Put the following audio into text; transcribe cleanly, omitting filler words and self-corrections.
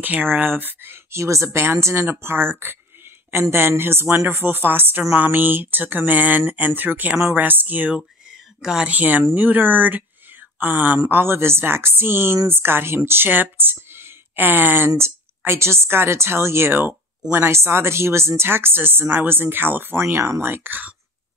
Care of. He was abandoned in a park, and then his wonderful foster mommy took him in and through Camo Rescue got him neutered, all of his vaccines, got him chipped. And I just got to tell you, when I saw that he was in Texas and I was in California, I'm like,